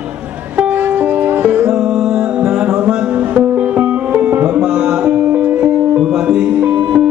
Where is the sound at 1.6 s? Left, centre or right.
Centre.